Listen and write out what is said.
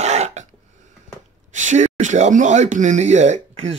that? Seriously, I'm not opening it yet because